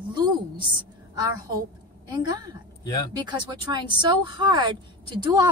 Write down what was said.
Lose our hope in God. Yeah. Because we're trying so hard to do our